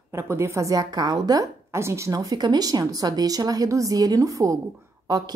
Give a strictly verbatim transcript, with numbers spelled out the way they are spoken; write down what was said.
Pra poder fazer a calda, a gente não fica mexendo, só deixa ela reduzir ali no fogo, ok?